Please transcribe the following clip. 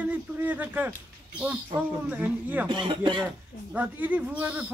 Die prediker, ontvou hom in U hand, Here. Laat U die woorde.